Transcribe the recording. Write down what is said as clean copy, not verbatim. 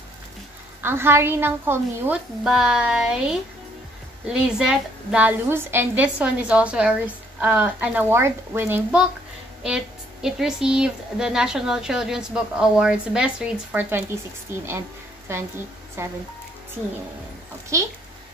Ang Hari ng Commute by Lizette Daluz, and this one is also an award-winning book. It received the National Children's Book Awards Best Reads for 2016 and 2017. Okay?